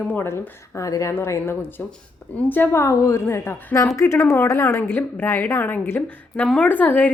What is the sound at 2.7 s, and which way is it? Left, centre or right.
A woman's voice, left.